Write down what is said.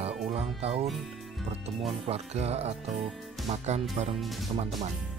Ulang tahun, pertemuan keluarga, atau makan bareng teman-teman.